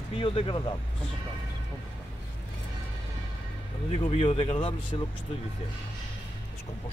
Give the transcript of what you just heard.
Biodegradables. Compostables. Compostables. Cuando digo biodegradables, sé lo que estoy diciendo. Es.